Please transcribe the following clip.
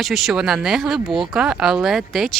Бачу, що вона не глибока, але течія.